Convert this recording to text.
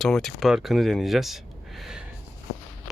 Otomatik parkını deneyeceğiz.